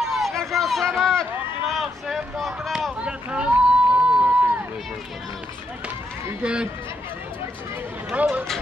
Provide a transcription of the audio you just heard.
Gotta go, Seven! Walk it out, Sam. Walk it out. We got time. I don't know if he really hurt my nuts. You're good. Roll it.